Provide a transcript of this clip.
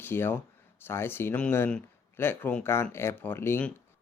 ขียว สายสีน้ำเงิน และโครงการแอร์พอร์ตลิงก์